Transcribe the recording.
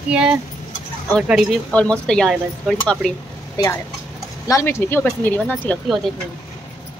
है और कढ़ी भी ऑलमोस्ट तैयार है, बस थोड़ी सी पापड़ी तैयार है। लाल मिर्च नहीं थी और कश्मीरी, वरना अच्छी लगती है और देखने में।